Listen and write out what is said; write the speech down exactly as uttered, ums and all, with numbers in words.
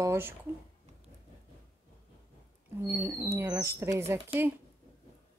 Lógico. Unir elas três aqui.